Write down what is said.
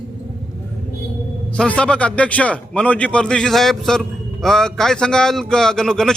संस्थापक अध्यक्ष मनोजजी परदेशी साहेब, सर, काय सांगाल? गणेश.